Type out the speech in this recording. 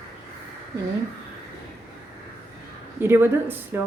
ഇനി 20 ശ്ലോകം.